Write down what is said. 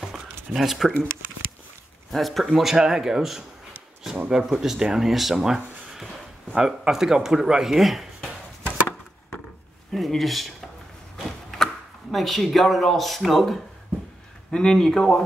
And that's pretty much how that goes. So I've got to put this down here somewhere. I think I'll put it right here. And you just make sure you got it all snug. And then you go